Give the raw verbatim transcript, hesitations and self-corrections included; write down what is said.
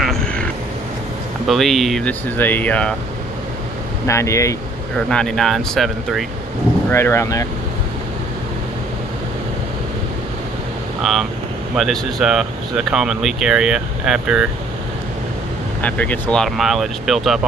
I believe this is a uh, ninety-eight or ninety-nine seven three, right around there. Um, but this is a, this is a common leak area after after it gets a lot of mileage built up.